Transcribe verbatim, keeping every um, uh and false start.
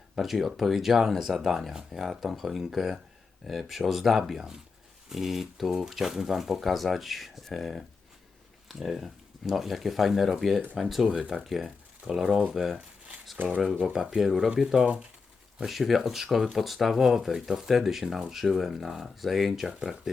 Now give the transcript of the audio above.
Bardziej odpowiedzialne zadania. Ja tą choinkę przyozdabiam. I tu chciałbym Wam pokazać, no, jakie fajne robię łańcuchy, takie kolorowe, z kolorowego papieru. Robię to właściwie od szkoły podstawowej. To wtedy się nauczyłem na zajęciach praktycznych.